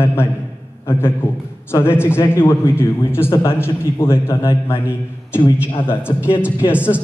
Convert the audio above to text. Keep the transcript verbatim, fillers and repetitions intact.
Money. Okay, cool. So that's exactly what we do. We're just a bunch of people that donate money to each other. It's a peer-to-peer system.